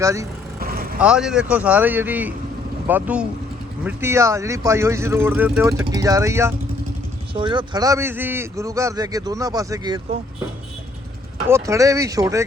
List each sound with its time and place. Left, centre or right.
0.0 s a man's voice: centre
0.6 s vehicle: right
0.9 s a man's voice: centre
11.4 s a man's voice: centre